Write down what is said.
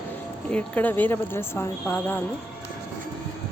ఇక్కడ వీరభద్రస్వామి పాదాలు.